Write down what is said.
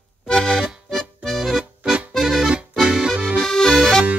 (no speech)